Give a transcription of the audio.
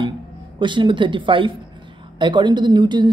Question number 35. According to the Newton's